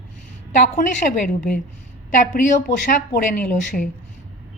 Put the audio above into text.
তখনই সে বেরুবে। তার প্রিয় পোশাক পরে নিল সে।